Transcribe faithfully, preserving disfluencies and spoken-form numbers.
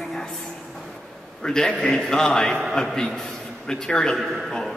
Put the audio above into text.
Us. For decades, I, a beast, materially composed,